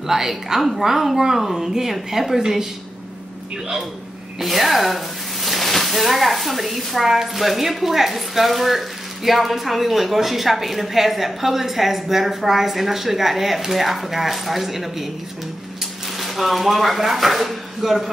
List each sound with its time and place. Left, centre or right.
0.0 s speech: centre
4.4 s speech: centre
16.2 s speech: centre